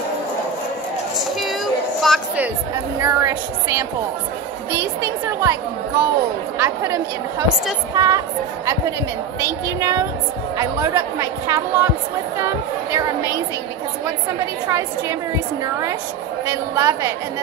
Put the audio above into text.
Two boxes of Nourish samples. These things are like gold. I put them in hostess packs. I put them in thank you notes. I load up my catalogs with them. They're amazing because once somebody tries Jamberry's Nourish, they love it. And then